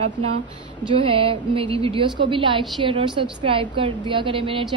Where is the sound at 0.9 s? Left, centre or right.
Centre.